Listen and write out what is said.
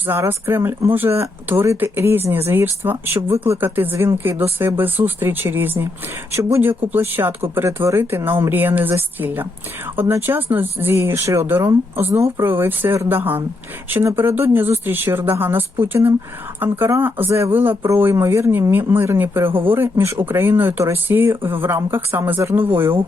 Зараз Кремль може творити різні звірства, щоб викликати дзвінки до себе, зустрічі різні, щоб будь-яку площадку перетворити на омріяне застілля. Одночасно зі Шрьодером знов проявився Ердоган. Ще напередодні зустрічі Ердогана з Путіним Анкара заявила про ймовірні мирні переговори між Україною та Росією в рамках саме зернової угоди.